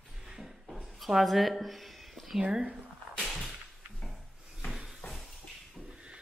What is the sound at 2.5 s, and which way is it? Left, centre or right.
Speech, centre.